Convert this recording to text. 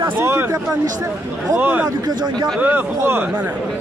Rossiyaga ketyapman deyishdi. Xo'p bo'ladi ukajon, gap mana.